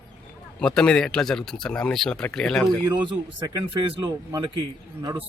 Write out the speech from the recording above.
మొత్తం మీద ఎట్లా జరుగుతుంది సార్ నామినేషన్ల ప్రక్రియ ఎలా? ఇప్పుడు ఈ రోజు సెకండ్ ఫేజ్ లో మనకి నడుస్తుంది.